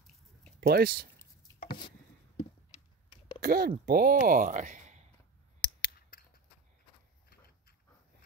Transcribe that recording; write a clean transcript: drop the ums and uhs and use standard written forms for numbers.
Place. Good boy.